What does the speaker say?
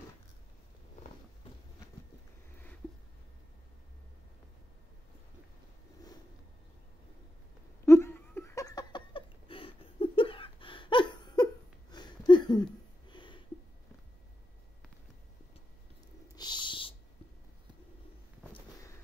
Shh.